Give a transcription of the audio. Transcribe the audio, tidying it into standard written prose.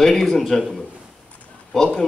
Ladies and gentlemen, welcome.